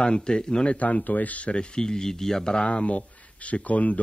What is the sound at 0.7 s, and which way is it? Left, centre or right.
Speech, left.